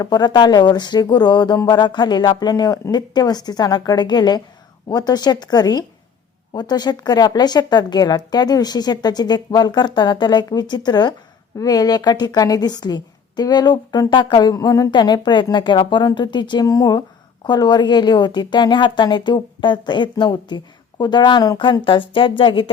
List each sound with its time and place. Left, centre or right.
0.0 s a woman's voice: left
11.5 s a woman's voice: left
14.1 s a woman's voice: left
14.5 s a woman's voice: left
14.9 s a woman's voice: left
16.6 s a woman's voice: left
17.4 s a woman's voice: left
21.6 s speech: left